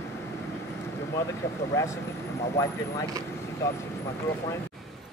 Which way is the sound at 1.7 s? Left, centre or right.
Centre.